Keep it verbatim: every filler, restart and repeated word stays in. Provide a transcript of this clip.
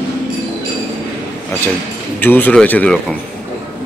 আচ্ছা, জুস রয়েছে দুরকম।